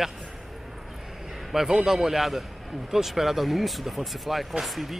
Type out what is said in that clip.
Mas vamos dar uma olhada no tão esperado anúncio da Fantasy Flight, qual seria.